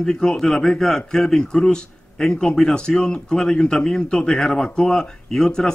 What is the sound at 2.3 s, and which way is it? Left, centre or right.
A man's voice, left.